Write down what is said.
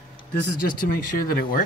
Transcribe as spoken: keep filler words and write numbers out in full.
This is just to make sure that it works.